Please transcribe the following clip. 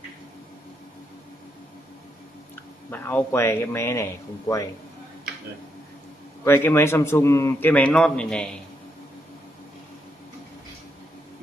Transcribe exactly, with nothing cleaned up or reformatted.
Bão quay cái máy này không quay. Quay cái máy Samsung, cái máy Note này nè.